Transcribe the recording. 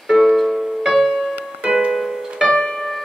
(no speech)